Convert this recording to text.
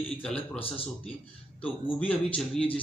एक अलग प्रोसेस होती है, तो वो भी अभी चल रही है।